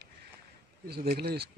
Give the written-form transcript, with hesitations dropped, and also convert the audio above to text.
इसे देख ले।